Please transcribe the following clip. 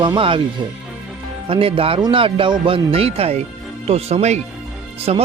આવી છે અને દારૂના અડ્ડાઓ બંધ નહીં થાય તો સમય.